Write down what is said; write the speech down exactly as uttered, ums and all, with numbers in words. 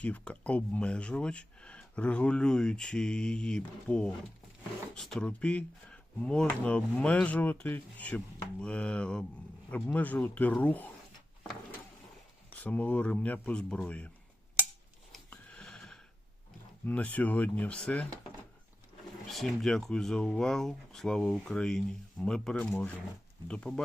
Обмежувач, регулюючи її по стропі, можна обмежувати, чи, е, обмежувати рух самого ремня по зброї. На сьогодні все. Всім дякую за увагу. Слава Україні! Ми переможемо. До побачення.